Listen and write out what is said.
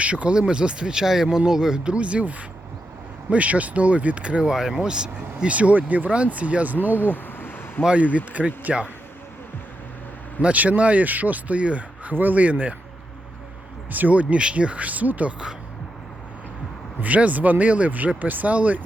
Що коли ми зустрічаємо нових друзів, ми щось нове відкриваємо. Ось і сьогодні вранці я знову маю відкриття. Починає з шостої хвилини сьогоднішніх суток. Вже дзвонили, вже писали.